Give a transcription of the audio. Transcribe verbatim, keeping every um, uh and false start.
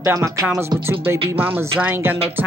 About my commas with two baby mamas, I ain't got no time.